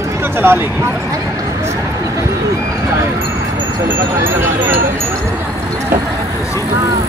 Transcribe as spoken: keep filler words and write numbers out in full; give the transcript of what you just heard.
तो चला लेगी।